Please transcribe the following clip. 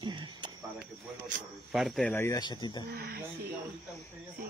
Para que vuelva otra vez. Parte de la vida, chatita. Sí. Sí.